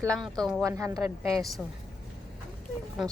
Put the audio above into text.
Lang to, 100 peso. Kung